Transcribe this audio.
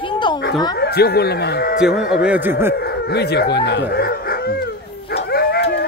听懂了吗？结婚了吗？结婚？哦，没有结婚。没结婚呢。对。